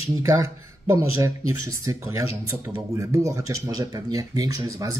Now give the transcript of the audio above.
Bo może nie wszyscy kojarzą, co to w ogóle było, chociaż może pewnie większość z Was.